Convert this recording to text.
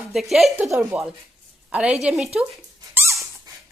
দেখছি, এই তো তোর বল। আর এই যে মিঠু।